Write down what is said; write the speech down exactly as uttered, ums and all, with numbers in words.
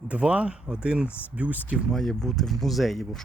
Два. Один з бюстів має бути в музеї, бо в